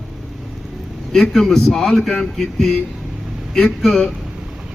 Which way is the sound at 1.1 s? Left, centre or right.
Centre.